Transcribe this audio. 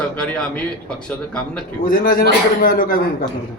सहकार्य आम्ही पक्षाचं काम नक्की करू. उदयनराजेंना तिकीट मिळालं काय भूमिका असणार?